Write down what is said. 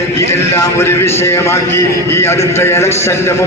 ഇതെല്ലാം ഒരു വിഷയമാക്കി ഈ അടുത്ത ഇലക്ഷന്റെ.